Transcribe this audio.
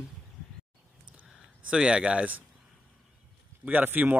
So yeah, guys, we got a few more.